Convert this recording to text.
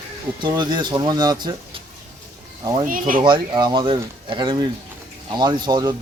উত্তর দিয়ে সম্মান জানাচ্ছে আমার ছোটো ভাই আর আমাদের একাডেমির আমারই সহযোদ্ধা।